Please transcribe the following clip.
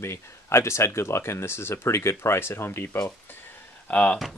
Me. I've just had good luck, and this is a pretty good price at Home Depot.